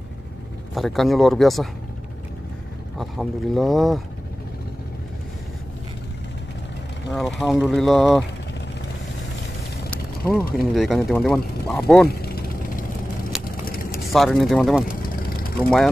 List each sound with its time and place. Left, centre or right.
0.7 s speech: centre
3.0 s speech: centre
7.1 s speech: centre
9.8 s mechanisms: centre
10.7 s speech: centre
12.1 s vehicle: left
13.3 s vehicle: centre
13.9 s speech: centre
15.0 s vehicle: left